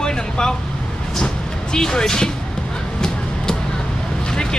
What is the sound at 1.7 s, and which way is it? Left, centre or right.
Speech, centre.